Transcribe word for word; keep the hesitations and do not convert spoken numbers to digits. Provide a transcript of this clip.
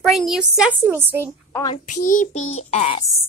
Bring you Sesame Street on P B S.